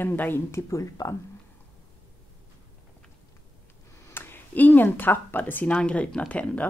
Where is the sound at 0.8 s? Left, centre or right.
Left.